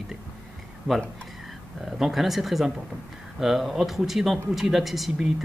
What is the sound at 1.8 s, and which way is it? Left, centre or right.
Speech, centre.